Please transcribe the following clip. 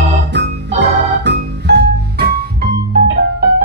(no speech)